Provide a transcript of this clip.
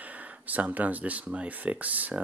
Sometimes this may fix.